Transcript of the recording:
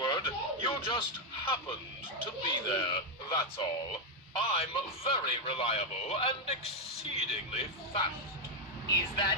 You just happened to be there, that's all. I'm very reliable and exceedingly fast. Is that